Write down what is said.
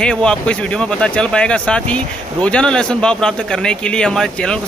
है वो आपको इस वीडियो में पता चल पाएगा। साथ ही रोजाना लहसुन भाव प्राप्त करने के लिए हमारे चैनल को